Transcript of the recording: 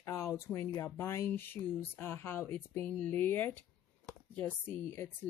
Out when you are buying shoes are how it's being layered. Just see it's